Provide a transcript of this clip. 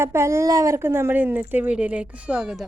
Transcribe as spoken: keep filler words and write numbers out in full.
അപ്പോൾ എല്ലാവർക്കും നമ്മുടെ ഇന്നത്തെ വീഡിയോയിലേക്ക് സ്വാഗതം.